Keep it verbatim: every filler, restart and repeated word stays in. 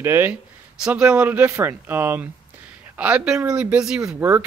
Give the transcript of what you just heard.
Today, something a little different. Um, I've been really busy with work.